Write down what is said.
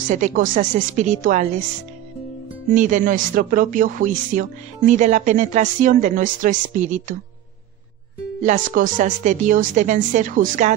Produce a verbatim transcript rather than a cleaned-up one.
De cosas espirituales, ni de nuestro propio juicio, ni de la penetración de nuestro espíritu. Las cosas de Dios deben ser juzgadas.